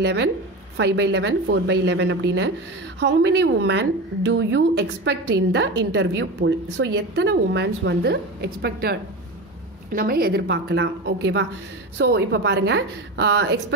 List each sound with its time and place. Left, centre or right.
0.0 s a woman's voice: right
9.9 s a woman's voice: right